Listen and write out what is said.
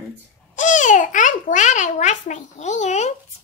Ew, I'm glad I washed my hands.